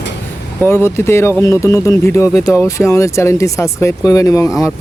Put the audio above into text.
পরবর্তীতে এরকম নতুন নতুন ভিডিও পেতে অবশ্যই আমাদের চ্যানেলটি সাবস্ক্রাইব করবেন এবং আমার।